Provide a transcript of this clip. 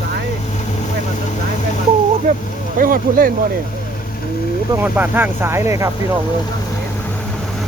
โอ้ ไปฮอดพุ้นเลยบ่นี่ โอ้ ไปฮอดบ้านทางสายเลยครับพี่น้องเอ้ย